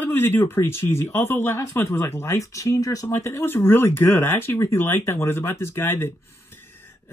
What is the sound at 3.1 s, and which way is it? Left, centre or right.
Speech, left.